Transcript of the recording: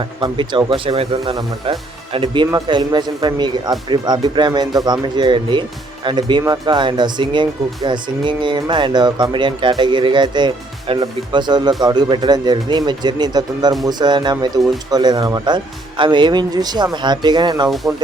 పంపించే అవకాశం అవుతుందన్నమాట. అండ్ భీమక్క ఎలిమినేషన్పై మీ అభిప్రాయం ఏంటో కామెంట్ చేయండి. And Bheemakka and singing and comedian కేటగిరీగా అయితే and big boss హౌస్లోకి అడుగు పెట్టడం జరిగింది. ఈమె జర్నీ ఇంత తొందర మూసేదని ఆమె అయితే ఊహించుకోలేదన్నమాట. ఆమె ఏమేమి చూసి ఆమె హ్యాపీగానే నవ్వుకుంటూ.